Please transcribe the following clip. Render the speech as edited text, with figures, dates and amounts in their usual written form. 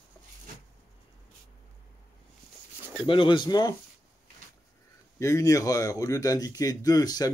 Et malheureusement, il y a une erreur. Au lieu d'indiquer 2 5